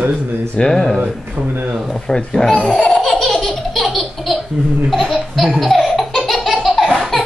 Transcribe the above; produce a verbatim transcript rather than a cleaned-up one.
Isn't he? He's Yeah. Kind of like coming out. Not afraid to get out.